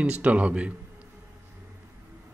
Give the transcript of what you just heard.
Install হবে।